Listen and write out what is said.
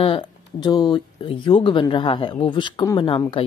जो योग बन रहा है वो विष्कुंभ नाम का